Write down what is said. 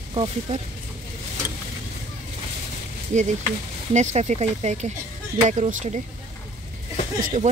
Coffee पर। ये देखिए नेस्कैफे का ये पैक है, ब्लैक रोस्टेड है। इस पर।